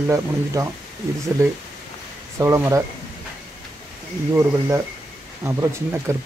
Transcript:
முடிஞ்சிட்டோம். இருசல், சவளமரை, இங்கே ஒரு வெள்ளை, அப்புறம் சின்ன கருப்பு.